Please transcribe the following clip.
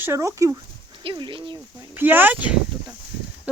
Ще років І в лінію. 5. Тут.